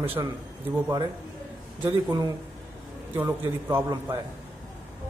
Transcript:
দিব পাৰে, যদি কোনো তেওঁলোক যদি প্ৰব্লেম পায়।